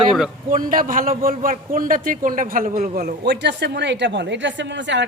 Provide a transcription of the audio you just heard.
কোনটা ভালো বলবো আর কোনটা থেকে কোনটা ভালো বলবো বলো? ওইটা সে মনে হয় এটা ভালো, এটা সে মনে হচ্ছে।